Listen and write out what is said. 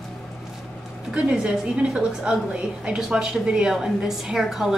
The good news is, even if it looks ugly, I just watched a video and this hair color